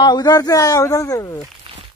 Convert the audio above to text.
उधर से आया, उधर से।